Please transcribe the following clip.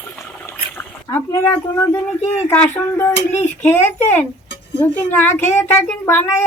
আপনারা কোনোদিনই কি কাসন্দ ইলিশ খেয়েছেন? যদি না খেয়ে থাকেন বানায়।